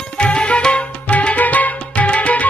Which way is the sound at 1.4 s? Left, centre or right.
Left.